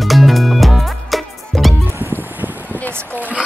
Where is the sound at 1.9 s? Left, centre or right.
Right.